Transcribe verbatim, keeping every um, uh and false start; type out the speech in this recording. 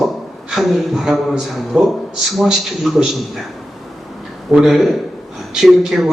하늘을 바라보는 삶으로 승화시켜 줄 것입니다. 오늘 키르케고르.